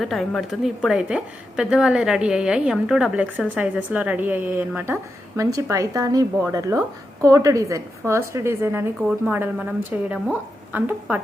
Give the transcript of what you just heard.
Time పడుతుంది. ఇప్పుడైతే పెద్దవాళ్ళే ready అయ్యాయి. M to XXL సైజెస్లో ready అయ్యాయి అనమాట. మంచి పైతానీ బార్డర్లో coat design, first design అని కోట్ మోడల్ మనం చేయడము అంటే.